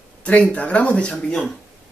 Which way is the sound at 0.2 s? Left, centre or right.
Centre.